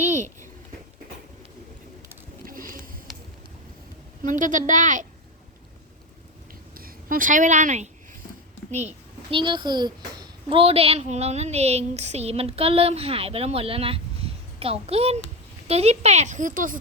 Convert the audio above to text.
นี่ มันก็จะได้ ต้องใช้เวลาหน่อย นี่ก็คือ โรแดนของเรานั่นเอง สีมันก็เริ่มหายไปแล้วหมดแล้วนะ เก่าเกิน ตัวที่8คือตัวสุด